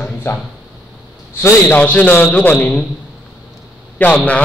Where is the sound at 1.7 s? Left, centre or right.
Centre.